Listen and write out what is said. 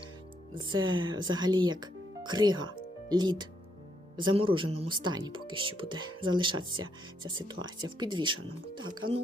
Це взагалі як крига, лід в замороженому стані поки що буде залишатися ця ситуація, в підвішеному. Так, а ну.